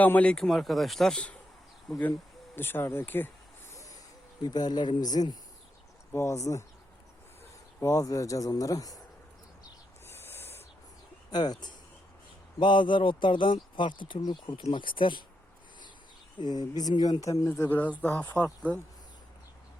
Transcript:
Selamünaleyküm arkadaşlar. Bugün dışarıdaki biberlerimizin boğaz vereceğiz onlara. Evet. Bazıları otlardan farklı türlü kurtulmak ister. Bizim yöntemimiz de biraz daha farklı.